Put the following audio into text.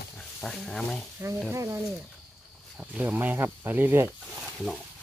ไปหาใหม่ หาเห็ดไข่แล้วนี่ ครับ เริ่มใหม่ครับ ไปเรื่อยๆ พี่น้อง